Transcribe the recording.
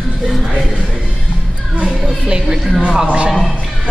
Flavored concoction.